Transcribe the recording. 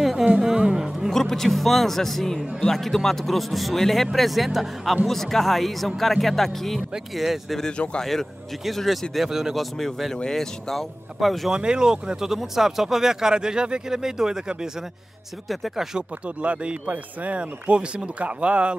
Um grupo de fãs, assim, aqui do Mato Grosso do Sul. Ele representa a música raiz, é um cara que é daqui. Como é que é esse DVD do João Carreiro? De quem surgiu essa ideia, fazer um negócio meio velho oeste e tal? Rapaz, o João é meio louco, né? Todo mundo sabe. Só pra ver a cara dele já vê que ele é meio doido da cabeça, né? Você viu que tem até cachorro pra todo lado aí aparecendo, povo em cima do cavalo.